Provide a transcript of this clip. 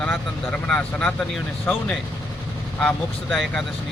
સનાતન ધર્મના સનાતનીઓને સૌને આ મોક્ષદા એકાદશીની.